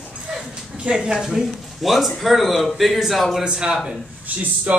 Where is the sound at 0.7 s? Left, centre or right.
Centre.